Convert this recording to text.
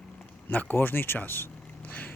На кожний час.